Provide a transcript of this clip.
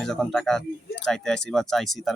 যখন টাকা চাইতে আসি বা চাইছি তার।